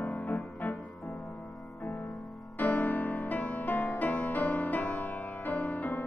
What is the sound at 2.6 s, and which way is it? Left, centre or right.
Music, left.